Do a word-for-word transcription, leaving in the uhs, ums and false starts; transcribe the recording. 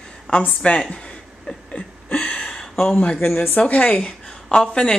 I'm spent. Oh my goodness. Okay, all finished.